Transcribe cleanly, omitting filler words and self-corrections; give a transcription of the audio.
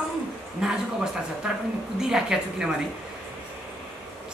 नाजुक अवस्था छ, तर पनि म कुदिराखेको छु किनभने।